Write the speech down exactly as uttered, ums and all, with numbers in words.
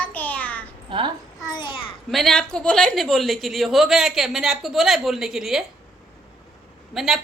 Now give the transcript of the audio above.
हो गया. हाँ? हो गया. मैंने आपको बोला ही नहीं बोलने के लिए. हो गया क्या? मैंने आपको बोला है बोलने के लिए? मैंने.